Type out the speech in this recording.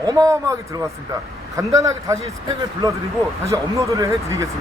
어마어마하게 들어갔습니다. 간단하게 다시 스펙을 불러드리고 다시 업로드를 해드리겠습니다.